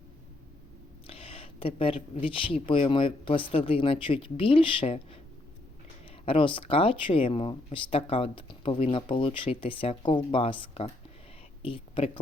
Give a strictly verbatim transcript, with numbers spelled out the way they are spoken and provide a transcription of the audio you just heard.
Тепер відщіпуємо пластилина чуть більше, розкачуємо, ось така от повинна получитися ковбаска, і прикладаємо.